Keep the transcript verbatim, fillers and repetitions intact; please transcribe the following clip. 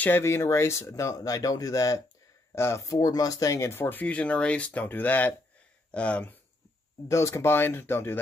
Chevy in a race, don't, I don't do that. Uh, Ford Mustang and Ford Fusion in a race, don't do that. Um, those combined, don't do that.